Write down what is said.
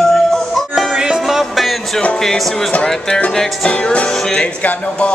Here is my banjo case. It was right there next to your shit. Dave's got no balls.